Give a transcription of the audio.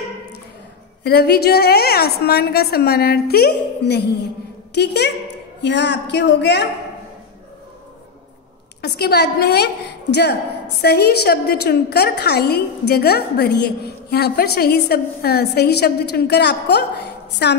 रवि जो है आसमान का समानार्थी नहीं है। ठीक है, यह आपके हो गया। उसके बाद में है ज, सही शब्द चुनकर खाली जगह भरिए। यहाँ पर सही शब्द चुनकर आपको सामने।